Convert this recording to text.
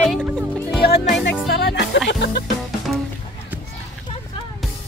See you on my next tara na.